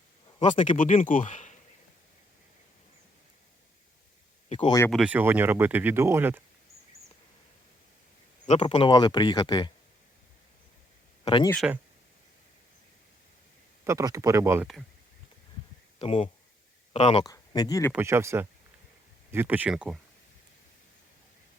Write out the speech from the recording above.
Власники будинку, якого я буду сьогодні робити відеоогляд, запропонували приїхати раніше та трошки порибалити. Тому ранок неділі почався з відпочинку.